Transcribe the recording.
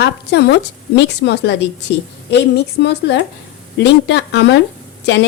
Half চামচ mix মশলা দিচ্ছি। এই মিক্স মশলার লিঙ্কটা আমার চ্যানেল।